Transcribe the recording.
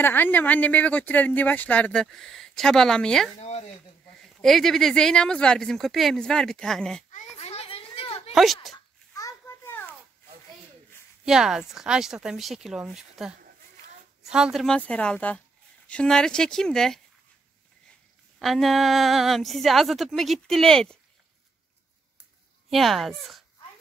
Annem eve götürelim diye başlardı çabalamaya. Evde bir de Zeyna'mız var, bizim köpeğimiz var bir tane. Hoşt. Yazık, açlıktan bir şekil olmuş bu da. Saldırmaz herhalde. Şunları çekeyim de. Anam sizi azatıp mı gittiler? Yazık.